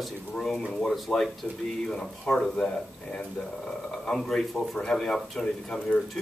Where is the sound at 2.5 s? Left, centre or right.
Centre.